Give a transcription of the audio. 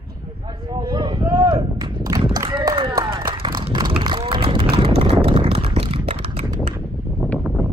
Oh, well done!